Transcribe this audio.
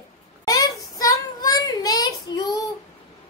If someone makes you